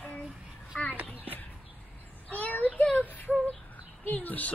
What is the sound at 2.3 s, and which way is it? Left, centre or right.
Child singing, left.